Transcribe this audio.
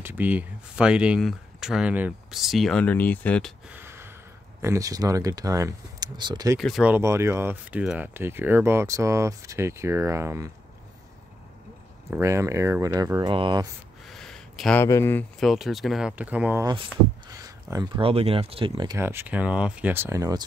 To be fighting, trying to see underneath it, and it's just not a good time. So take your throttle body off, do that. Take your airbox off, take your ram air, whatever, off. Cabin filter's gonna have to come off. I'm probably gonna have to take my catch can off. Yes, I know it's